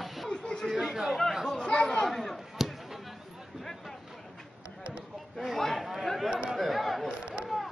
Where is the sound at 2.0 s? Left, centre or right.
Centre.